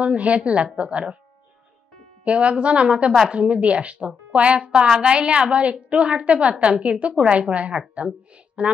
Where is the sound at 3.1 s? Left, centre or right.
Centre.